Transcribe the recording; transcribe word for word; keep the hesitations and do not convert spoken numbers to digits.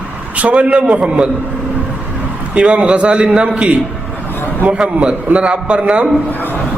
সবার নাম মোহাম্মদ। ইমাম গাজালির নাম কি? মোহাম্মদ। ওনার আব্বার নাম?